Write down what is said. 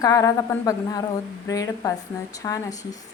आज आपण बघणार आहोत ब्रेडपासनं छान अशी.